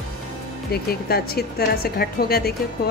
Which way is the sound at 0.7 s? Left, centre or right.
Left.